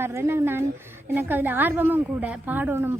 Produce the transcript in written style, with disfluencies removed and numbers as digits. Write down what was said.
பாடுறேன். எனக்கு அதில் ஆர்வமும் கூட, பாடணும்.